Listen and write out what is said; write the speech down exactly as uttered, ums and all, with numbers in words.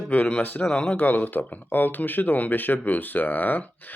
Bölünməsindən alınan qalığı tapın. altmışı da on beşə bölsəm,